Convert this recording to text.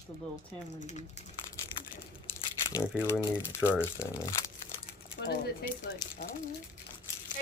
The little tamarind juice. Many people need to try this thing, man. What does it taste like? I don't know.